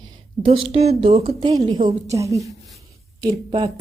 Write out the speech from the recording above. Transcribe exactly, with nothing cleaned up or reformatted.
दुष्ट दोख ते लेहु बचाई। कृपा।